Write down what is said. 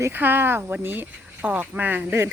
ดีค่ะ วันนี้ออกมาเดิน